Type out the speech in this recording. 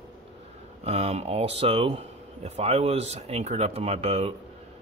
Also, if I was anchored up in my boat,